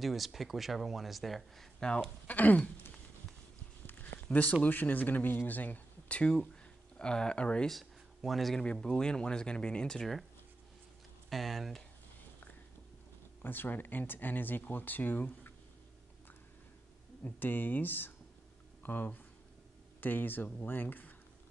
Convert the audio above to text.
Do is pick whichever one is there. Now, this solution is going to be using two arrays. One is going to be a Boolean, one is going to be an integer. And let's write int n is equal to days of length.